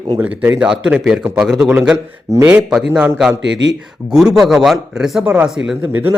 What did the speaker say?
உங்களுக்கு தெரிந்த அத்துணை பேருக்கும் பகிர்ந்து கொள்ளுங்கள். மே 14ஆம் தேதி குரு பகவான் ரிஷப ராசியிலிருந்து மிதுன